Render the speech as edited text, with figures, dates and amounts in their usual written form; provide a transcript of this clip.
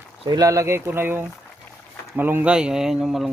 So ilalagay ko na yung malunggay. Ayan yung malunggay.